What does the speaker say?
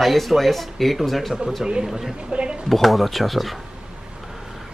Highest to highest A to Z सब कुछ available है। बहुत अच्छा सर।